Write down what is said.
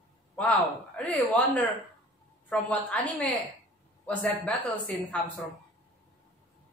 Wow, I really wonder from what anime was that battle scene comes from.